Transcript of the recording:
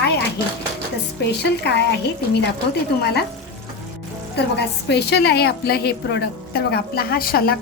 काय आहे, तर स्पेशल काय आहे ते मी दाखवते तुम्हाला. तर बघा, स्पेशल आहे आपलं हे प्रोडक्ट. तर बघा, आपला हा शलाका.